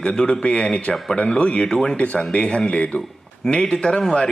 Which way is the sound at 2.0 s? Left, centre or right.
Left.